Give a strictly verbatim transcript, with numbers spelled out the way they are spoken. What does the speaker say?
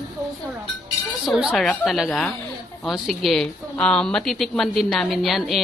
So sarap. So sarap talaga. O sige, um, matitikman din namin yan.